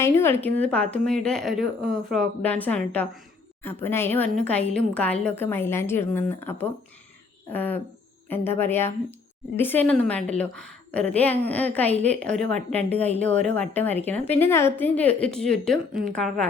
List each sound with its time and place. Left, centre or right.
0.0 s a woman's voice: centre